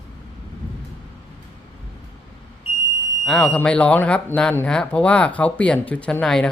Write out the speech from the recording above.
อ้าวทำไมร้องนะครับ นั่นฮะเพราะว่าเขาเปลี่ยนชุดชั้นในนะ